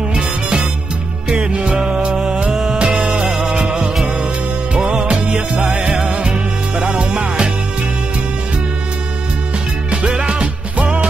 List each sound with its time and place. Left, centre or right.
0.1 s music: right
1.8 s music: centre
2.8 s music: right
3.3 s music: centre
5.1 s music: right
10.0 s music: right